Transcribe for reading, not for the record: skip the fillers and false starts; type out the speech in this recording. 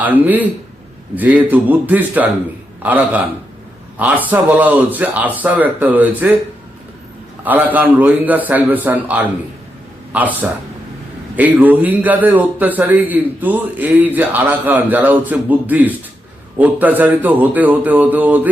Army যেহেতু Buddhist army Arakan, ARSA বলা হচ্ছে, আরসাও একটা রয়েছে, Arakan Rohingya salvation army, ARSA. এই রোহিঙ্গাদের অত্যাচারী কিন্তু এই যে আরাকান যারা হচ্ছে বুদ্ধিস্ট, অত্যাচারিত হতে হতে হতে হতে।